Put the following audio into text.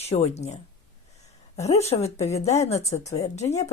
Щодня. Гриша відповідає на це твердження.